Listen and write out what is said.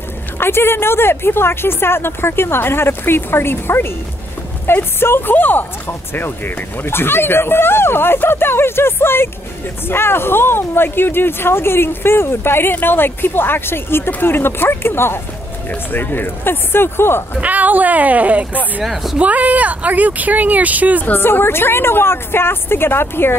I didn't know that people actually sat in the parking lot and had a pre-party party. It's so cool. It's called tailgating. What did you think that was? I didn't know. I thought that was just like at home, like you do tailgating food, but I didn't know like people actually eat the food in the parking lot. Yes, they do. That's so cool. Alex, yes. Why are you carrying your shoes? So we're trying to walk fast to get up here.